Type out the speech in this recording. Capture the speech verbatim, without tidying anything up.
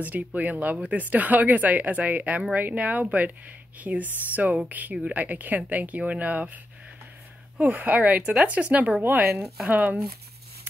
Deeply in love with this dog as I as I am right now, but he's so cute. I, I can't thank you enough. Whew, all right, so that's just number one. Um,